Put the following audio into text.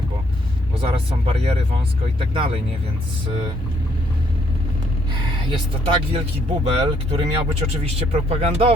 Bo zaraz są bariery, wąsko i tak dalej, nie? Więc jest to tak wielki bubel, który miał być oczywiście propagandowy.